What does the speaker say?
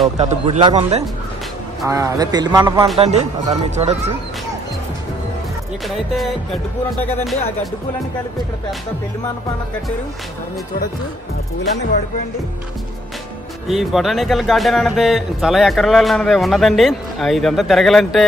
పెద్ద గుడిలాగా ఉంది. అదే పెళ్లి మండపం అంటండి, ఒకసారి మీరు చూడొచ్చు. ఇక్కడైతే గడ్డి పూలు ఉంటాయి కదండి, ఆ గడ్డి పూలన్నీ కలిపి ఇక్కడ పెద్ద పెళ్లి మండపం అన్నది కట్టారు. ఒకసారి మీరు చూడొచ్చు, ఆ పూలన్నీ వాడిపోయండి. ఈ బొటానికల్ గార్డెన్ అనేది చాలా ఎకరాల అనేది ఉన్నదండి. ఇదంతా తిరగాలంటే